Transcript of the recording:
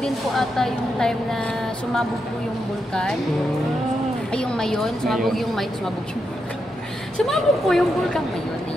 Din po ata yung time na sumabog po yung bulkan. Ay, yung Mayon. Sumabog yung bulkan. Sumabog po yung bulkan Mayon.